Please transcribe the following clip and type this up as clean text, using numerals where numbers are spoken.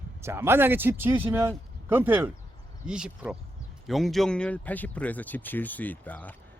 자, 만약에 집 지으시면 건폐율 20%, 용적률 80%에서 집 지을 수 있다.